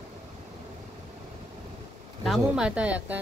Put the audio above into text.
나무마다 약간.